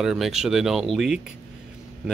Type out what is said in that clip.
Make sure they don't leak. And